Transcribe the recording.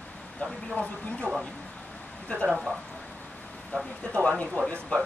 Tapi bila orang suruh tunjuk angin, kita tak nampak. Tapi kita tahu angin tu ada sebab.